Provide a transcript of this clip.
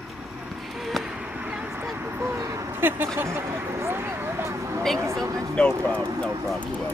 Now I'm stuck before. Thank you so much. No problem. No problem. You're welcome.